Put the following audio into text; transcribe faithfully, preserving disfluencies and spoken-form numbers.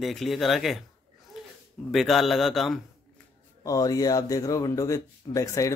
देख लिए करा के, बेकार लगा काम। और ये आप देख रहे हो विंडो के बैक साइड।